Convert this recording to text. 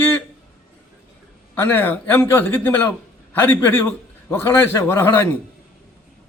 અને એમ કહેવાય જગતની પેલા સારી પેઢી વખણાય છે વરહાણાની.